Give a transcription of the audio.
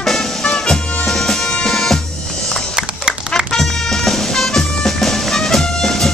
(no speech)